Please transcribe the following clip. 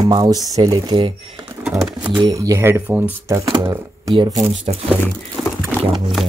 Mouse से लेके ये हेडफोन्स तक, ईयरफोन्स तक, सॉरी क्या बोल रहा।